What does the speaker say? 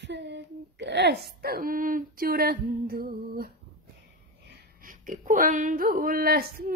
Que están llorando, que cuando las